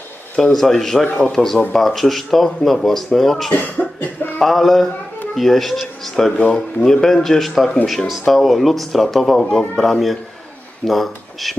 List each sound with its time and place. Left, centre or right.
0.4 s speech: centre
1.0 s speech: left
1.3 s speech: centre
3.5 s cough: left
4.4 s speech: centre